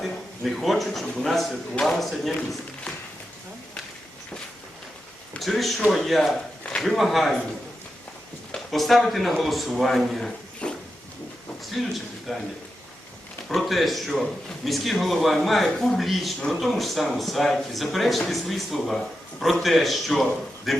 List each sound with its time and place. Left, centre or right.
0.0 s a man's voice: centre
5.4 s a man's voice: centre
8.5 s a man's voice: centre
10.6 s a sound: centre
11.8 s a man's voice: centre
13.5 s a man's voice: centre